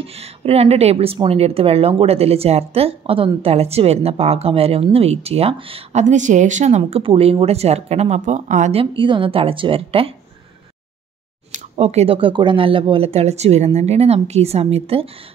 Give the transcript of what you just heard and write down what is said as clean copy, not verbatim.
ഒരു 2 ടേബിൾ സ്പൂണിന്റെ അടുത്ത് വെള്ളവും കൂടെ അതിൽ ചേർത്ത് അതൊന്ന് തിളച്ച് വരുന്ന പാകം വരെ ഒന്ന് വെയിറ്റ് ചെയ്യാം. അതിന് ശേഷം നമുക്ക് പുളിയും കൂടെ ചേർക്കണം. അപ്പോൾ ആദ്യം ഇതൊന്ന് തിളച്ച് വരട്ടെ. ഓക്കെ, ഇതൊക്കെ കൂടെ നല്ലപോലെ തിളച്ച് വരുന്നുണ്ട്. ഇനി നമുക്ക് ഈ സമയത്ത്